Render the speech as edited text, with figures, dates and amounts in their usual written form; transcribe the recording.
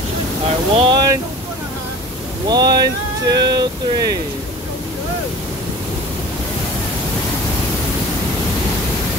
All right, one, two, three.